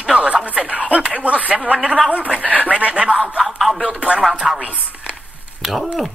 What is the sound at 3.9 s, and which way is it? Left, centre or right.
Speech, right.